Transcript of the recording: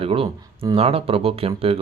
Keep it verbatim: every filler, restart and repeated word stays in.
Nadaprabhu Kempegowda.